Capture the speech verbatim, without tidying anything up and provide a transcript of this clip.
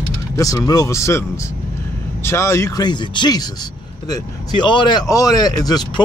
Just in the middle of a sentence. Child, you crazy. Jesus. See, all that, all that is just pro.